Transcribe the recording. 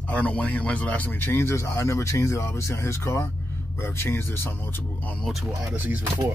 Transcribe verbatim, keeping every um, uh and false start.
I don't know when he, when's the last time he changed this. I never changed it, obviously, on his car, but I've changed this on multiple on multiple Odysseys before.